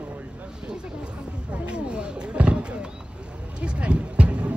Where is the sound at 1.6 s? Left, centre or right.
Right.